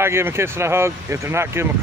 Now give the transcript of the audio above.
I give them a kiss and a hug. If they're not, give them a